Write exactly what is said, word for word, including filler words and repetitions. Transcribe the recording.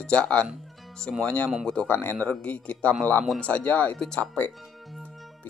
Pekerjaan, semuanya membutuhkan energi. Kita melamun saja itu capek.